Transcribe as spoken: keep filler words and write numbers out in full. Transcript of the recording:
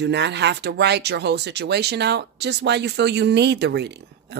Do not have to write your whole situation out, just why you feel you need the reading.